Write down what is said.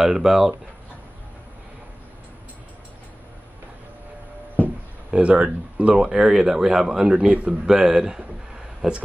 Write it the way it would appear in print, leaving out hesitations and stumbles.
About is our little area that we have underneath the bed. That's